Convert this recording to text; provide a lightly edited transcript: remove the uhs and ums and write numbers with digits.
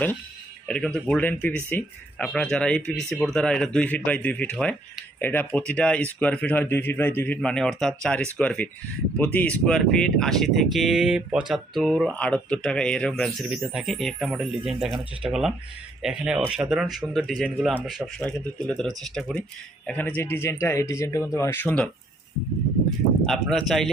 এটা কিন্তু golden PVC. আপনারা যারা এই পিভিসি বোর্ড দ্বারা, এটা 2 feet by 2 fit হয়। এটা প্রতিটা স্কোয়ার ফিট হয় 2 feet by 2 fit, মানে অর্থাৎ 4 স্কোয়ার ফিট। প্রতি স্কোয়ার ফিট 80 থেকে 75, 78 টাকা এরকম রেঞ্জের ভিতরে থাকে। এই একটা মডেল ডিজাইন দেখানোর চেষ্টা করলাম। এখানে অসাধারণ সুন্দর ডিজাইনগুলো আমরা সবসময় কিন্তু তুলে ধরার চেষ্টা করি। এখানে যে ডিজাইনটা, এই ডিজাইনটা কিন্তু অনেক সুন্দর। আপনারা চাইলে।